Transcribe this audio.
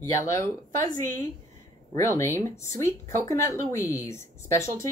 Yellow Fuzzy. Real name, Sweet Coconut Louise. Specialty,